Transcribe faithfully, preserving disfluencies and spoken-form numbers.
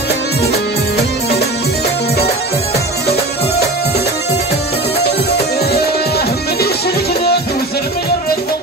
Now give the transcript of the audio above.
من يشرك.